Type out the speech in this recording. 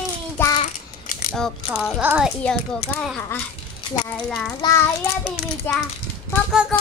비비자 로코로 이어고 가야 라라라 야 비비자.